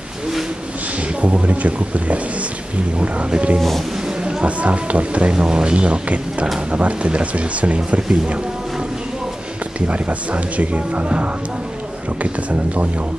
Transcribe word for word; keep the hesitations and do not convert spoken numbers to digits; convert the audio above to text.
E buon pomeriggio al gruppo degli artisti irpini. Ora vedremo l'assalto al treno Linea Rocchetta da parte dell'associazione Info Irpinia. Tutti i vari passaggi che fa da Rocchetta Sant'Antonio.